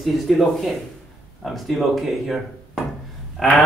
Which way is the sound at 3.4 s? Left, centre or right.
Centre.